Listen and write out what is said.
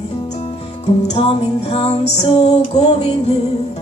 Kom, ta min hand så går vi nu.